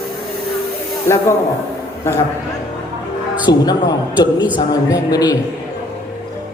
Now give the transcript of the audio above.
แล้วก็นะครับ สู่น้ำนองจนมีสาวน้อยแพงเมื่อนี้